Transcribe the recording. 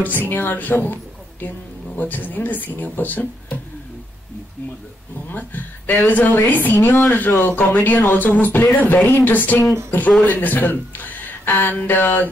Senior, what's his name, the senior person? Muhammad. There is a very senior comedian also who's played a very interesting role in this film. And